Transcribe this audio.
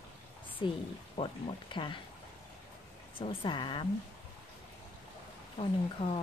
4ปลดหมดค่ะ โซ่3คอ1คอ